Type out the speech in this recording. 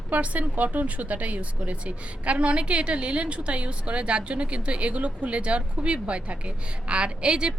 Percent cotton সুতাটা use করেছি, কারণ অনেকে এটা লিলেন সুতা ইউজ করে, যার জন্য কিন্তু এগুলো খুলে যাওয়ার খুবই ভয় থাকে। আর এই যে